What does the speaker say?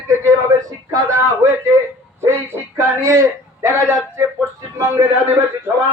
যেভাবে শিক্ষা দেওয়া হয়েছে, সেই শিক্ষা নিয়ে দেখা যাচ্ছে পশ্চিমবঙ্গের আদিবাসী সমাজ।